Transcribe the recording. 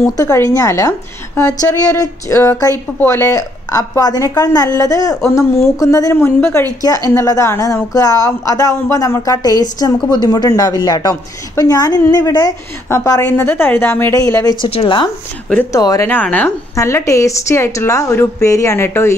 മൂത്ത് കഴിഞ്ഞാൽ ചെറിയൊരു കയ്പ്പ് പോലെ. അപ്പോൾ അതിനേക്കാൾ നല്ലത് ഒന്ന് മൂക്കുന്നതിന് മുൻപ് കഴിക്കുക എന്നുള്ളതാണ്. നമുക്ക് അതാവുമ്പോൾ നമുക്ക് ആ ടേസ്റ്റ് നമുക്ക് ബുദ്ധിമുട്ടുണ്ടാവില്ല കേട്ടോ. അപ്പം ഞാൻ ഇന്നിവിടെ പറയുന്നത് തഴുതാമയുടെ ഇല വെച്ചിട്ടുള്ള ഒരു തോരനാണ്. നല്ല ടേസ്റ്റി ആയിട്ടുള്ള ഒരു ഉപ്പേരിയാണ് കേട്ടോ.